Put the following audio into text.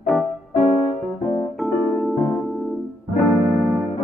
(no speech)